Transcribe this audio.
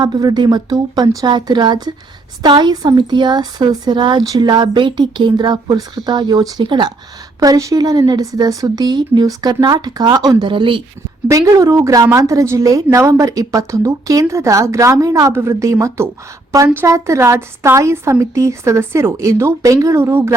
ಅಭಿವೃದ್ಧಿ ಮತ್ತು ಪಂಚಾಯತ್ ರಾಜ್ ಸ್ಥಾಯಿ ಸಮಿತಿಯ ಸದಸ್ಯರ ಜಿಲ್ಲಾ ಭೇಟಿ ಕೇಂದ್ರ ಪುರಸ್ಕೃತ ಯೋಜನೆಗಳ ಪರಿಶೀಲನೆ ನಡೆಸಿದ ಸುದ್ದಿ ನ್ಯೂಸ್ ಕರ್ನಾಟಕ ಒಂದರಲ್ಲಿ. ಬೆಂಗಳೂರು ಗ್ರಾಮಾಂತರ ಜಿಲ್ಲೆ, ನವೆಂಬರ್ 21. ಕೇಂದ್ರದ ಗ್ರಾಮೀಣಾಭಿವೃದ್ಧಿ ಮತ್ತು ಪಂಚಾಯತ್ ರಾಜ್ ಸ್ಥಾಯಿ ಸಮಿತಿ ಸದಸ್ಯರು ಇಂದು ಬೆಂಗಳೂರು.